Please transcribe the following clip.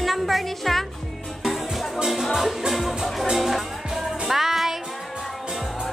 Number ni siya. Bye!